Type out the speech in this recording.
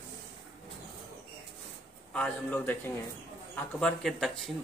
आज हम लोग देखेंगे अकबर के दक्षिण।